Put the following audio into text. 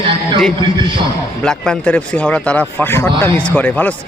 Black panther FC Howrah তারা first শটটা miss করে। ভালো।